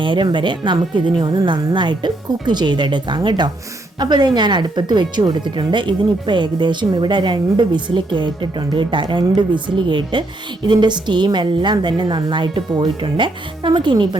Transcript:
നേരം വരെ നമുക്കിതിനെ ഒന്ന് നന്നായിട്ട് കുക്ക് ചെയ്തെടുക്കാം കേട്ടോ. അപ്പോൾ ഇത് ഞാൻ അടുപ്പത്ത് വെച്ച് കൊടുത്തിട്ടുണ്ട്. ഇതിനിപ്പോൾ ഏകദേശം ഇവിടെ 2 വിസിൽ കേട്ടിട്ടുണ്ട് കേട്ടോ. 2 വിസിൽ കേട്ട് ഇതിന്റെ സ്റ്റീം എല്ലാം തന്നെ നന്നായിട്ട് പോയിട്ടുണ്ട്. നമുക്കിനിയിപ്പോൾ